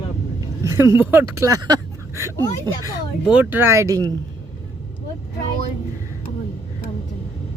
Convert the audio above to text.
Boat club, boat riding.